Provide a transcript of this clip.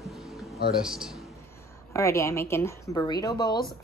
Artist. Alrighty, I'm making burrito bowls.